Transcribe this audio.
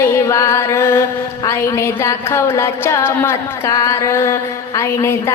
रविवार, आईने दाखवला चमत्कार, आईने.